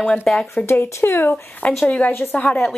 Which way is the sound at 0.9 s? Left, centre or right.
Left.